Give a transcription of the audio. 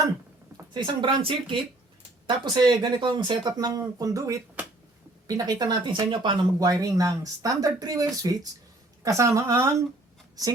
Sa isang branch circuit, tapos eh ganito ang setup ng conduit. Pinakita natin sa inyo paano mag-wiring ng standard 3-wire switch kasama ang